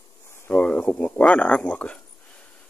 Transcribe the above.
Rồi khục mực quá đã khục mực rồi.